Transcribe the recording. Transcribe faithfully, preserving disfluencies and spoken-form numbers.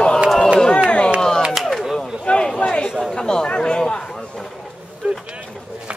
Come on. Come on, bro.